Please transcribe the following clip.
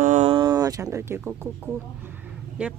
Chẳng tôi chỉ cô liếp.